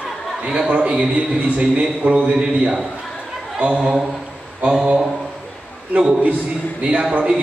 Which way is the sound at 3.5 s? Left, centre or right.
Right.